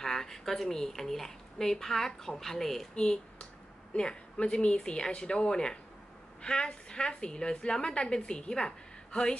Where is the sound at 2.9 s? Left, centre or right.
Left.